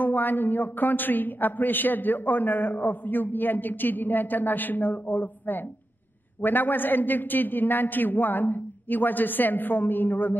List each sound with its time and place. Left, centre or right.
0.0 s a woman's voice: left